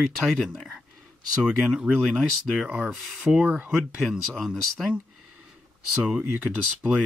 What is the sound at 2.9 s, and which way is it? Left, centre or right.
Speech, centre.